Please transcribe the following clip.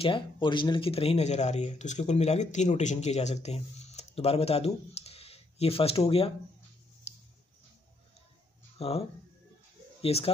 क्या है, ओरिजिनल की तरह ही नज़र आ रही है। तो इसके कुल मिला के 3 रोटेशन किए जा सकते हैं। दोबारा बता दूँ, ये फर्स्ट हो गया, हाँ, ये इसका।